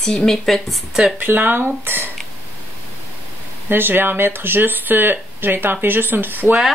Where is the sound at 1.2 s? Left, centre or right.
Right.